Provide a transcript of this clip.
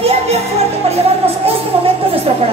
Bien, bien fuerte para llevarnos este momento a nuestro corazón.